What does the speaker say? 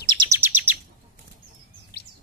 (no speech)